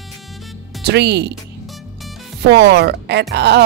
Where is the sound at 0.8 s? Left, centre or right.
Right.